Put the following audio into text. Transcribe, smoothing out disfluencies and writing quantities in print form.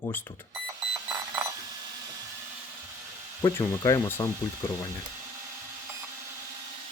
Ось тут. Потім вмикаємо сам пульт керування.